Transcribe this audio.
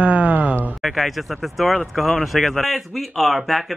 All right guys, just left the store. Let's go home and I'll show you guys what. Guys, we are back at